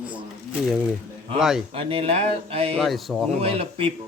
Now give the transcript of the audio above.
นี่หยังนี่ ไร่ อันนี้แหละไอ้ ไร่สอง หน่วยละปิบ